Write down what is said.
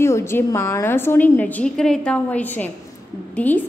જે માણસોની નજીક રહેતા હોય છે. ધીસ.